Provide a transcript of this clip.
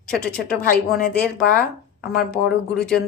ছোট ছোট ভাই বোনেদের বা আমার বড় গুরুজন।